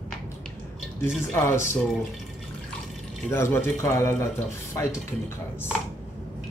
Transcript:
This is also, it has what you call a lot of phytochemicals.